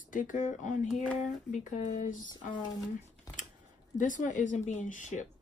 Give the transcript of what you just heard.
Sticker on here because this one isn't being shipped.